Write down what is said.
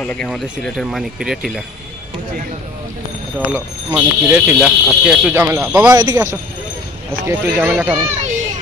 লাগে আমাদের সিলেটের মানিকপীরের টিলা। এটা হলো মানিকপীরের টিলা। আজকে একটু ঝামেলা, বাবা এদিকে আসো। আজকে একটু ঝামেলা, কারণ।